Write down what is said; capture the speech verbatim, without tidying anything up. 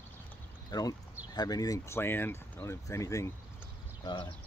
I don't have anything planned. I don't have anything uh,